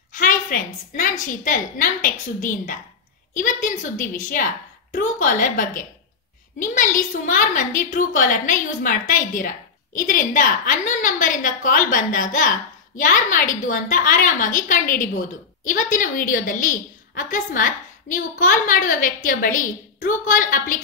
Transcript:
Hi friends, ನಾನ್ ಶೀತಲ್, ನಮ್ tech ಸುದ್ದಿಯಿಂದ. ಇವತ್ತಿನ ಸುದ್ದಿ ವಿಷಯ ಟ್ರೂ ಕಾಲರ್ ಬಗ್ಗೆ. ನಿಮ್ಮಲ್ಲಿ ಸುಮಾರು ಮಂದಿ ಟ್ರೂ ಕಾಲರ್ನ ಯೂಸ್ ಮಾಡ್ತಾ ಇದ್ದೀರಾ. ಇದರಿಂದ ಅನ್ನೋನ್ ನಂಬರಿಂದ ಕಾಲ್ ಬಂದಾಗ ಯಾರ್ ಮಾಡಿದ್ದು ಅಂತ ಆರಾಮಾಗಿ ಕಂಡುಹಿಡಿಬಹುದು. ಇವತ್ತಿನ ವಿಡಿಯೋದಲ್ಲಿ ಅಕಸ್ಮಾತ್ ನೀವು ಕಾಲ್ ಮಾಡುವ ವ್ಯಕ್ತಿಯ ಬಳಿ ಟ್ರೂ ಕಾಲ್.